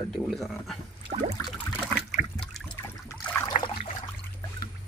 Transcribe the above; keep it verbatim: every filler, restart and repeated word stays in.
അടിപൊളി സാധനം.